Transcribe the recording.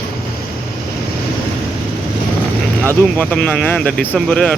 அதுவும் பார்த்தோம்னாங்க இந்த டிசம்பர்.